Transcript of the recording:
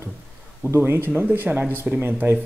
O doente não deixará de experimentar.